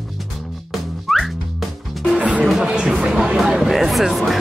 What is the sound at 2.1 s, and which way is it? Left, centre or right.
Music, right.